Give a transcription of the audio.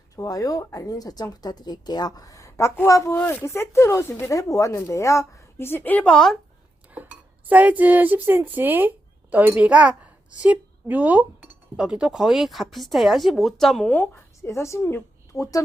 좋아요, 알림 설정 부탁드릴게요. 라꾸화분 이렇게 세트로 준비를 해보았는데요. 21번 사이즈 10cm, 넓이가 16, 여기도 거의 비슷해요. 15.5에서 16, 5.